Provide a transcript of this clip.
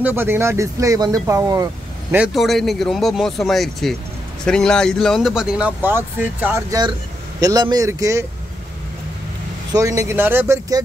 வந்து பார்த்தீங்கன்னா டிஸ்பிளே வந்து பாவம் நேற்றோட இன்றைக்கி ரொம்ப மோசமாயிருச்சு, சரிங்களா? இதில் வந்து பார்த்தீங்கன்னா பாக்ஸு, சார்ஜர் எல்லாமே இருக்குது. ஸோ இன்றைக்கி நிறைய பேர்.